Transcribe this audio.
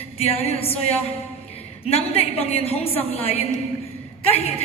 Tiangin a sawi a, nang deih bangin hong zang lai in, ka hih.